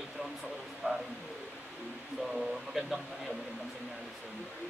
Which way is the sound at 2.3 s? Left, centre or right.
Centre.